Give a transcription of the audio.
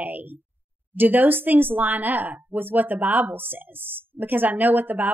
Do those things line up with what the Bible says? Because I know what the Bible